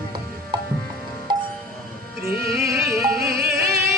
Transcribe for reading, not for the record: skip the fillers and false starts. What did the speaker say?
(no speech)